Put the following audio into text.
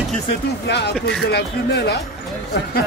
Qui s'étouffe là à cause de la fumée là.